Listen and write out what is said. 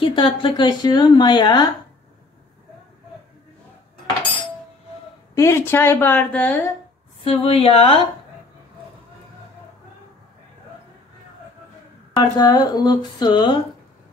2 tatlı kaşığı maya, 1 çay bardağı sıvı yağ, bardağı ılık su.